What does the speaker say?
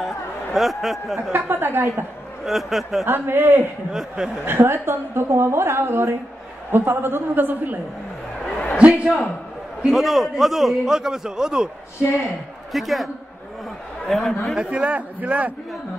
A capa da gaita. Amei. Eu tô com uma moral agora, hein? Vou falar pra todo mundo que eu sou filé. Gente, ó. Queria Ô, Du, ô, Du, ô, cabeção, ô, Du. Xé. Que que é? É filé? É filé?